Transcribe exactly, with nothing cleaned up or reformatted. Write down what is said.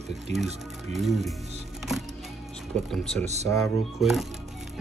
Look at these beauties. Just put them to the side real quick.